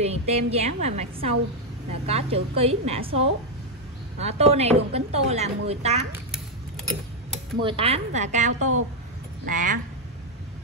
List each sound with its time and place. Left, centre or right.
0.0 s a woman's voice: centre
7.6 s a woman's voice: centre
8.5 s speech: right
9.5 s a woman's voice: right